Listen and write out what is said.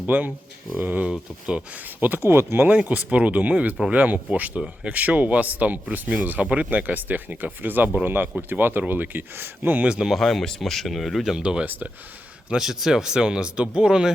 Проблем. Тобто, отаку от маленьку споруду ми відправляємо поштою. Якщо у вас там плюс-мінус габаритна якась техніка, фреза, борона, культиватор великий, ну, ми намагаємось машиною людям довести. Значить, це все у нас до борони.